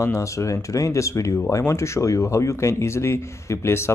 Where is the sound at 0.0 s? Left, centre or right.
Left.